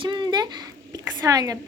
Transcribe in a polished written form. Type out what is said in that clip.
Şimdi bir saniye.